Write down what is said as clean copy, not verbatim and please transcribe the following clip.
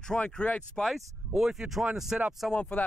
Try and create space, or if you're trying to set up someone for that.